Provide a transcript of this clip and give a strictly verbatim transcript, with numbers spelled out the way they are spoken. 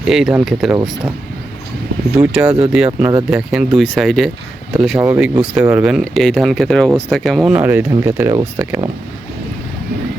এই ধান ক্ষেতের অবস্থা। দুইটা যদি আপনারা দেখেন দুই সাইডে, তাহলে স্বাভাবিক বুঝতে পারবেন এই ধান ক্ষেতের অবস্থা কেমন আর এই ধান ক্ষেতের অবস্থা কেমন।